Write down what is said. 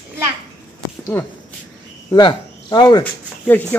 ल। ल आऊ। के।